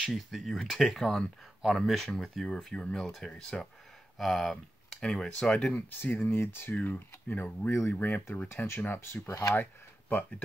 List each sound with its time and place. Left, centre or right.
0.0 s speech: centre
2.4 s speech: centre
5.8 s speech: left
6.2 s speech: left
6.7 s speech: left
9.0 s speech: left
9.6 s a sound: left